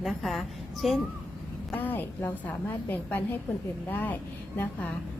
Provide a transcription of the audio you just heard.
นะคะ เช่น ได้เราสามารถแบ่งปันให้คนอื่นได้นะคะ